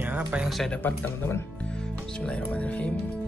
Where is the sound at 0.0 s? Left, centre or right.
Centre.